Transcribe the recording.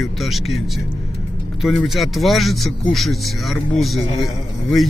В Ташкенте. Кто-нибудь отважится кушать арбузы в